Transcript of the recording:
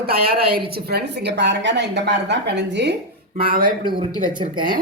தயாராகிருச்சு friends. இங்கே பாருங்கள், நான் இந்த மாதிரி தான் பிணைஞ்சி மாவை இப்படி உருட்டி வச்சுருக்கேன்.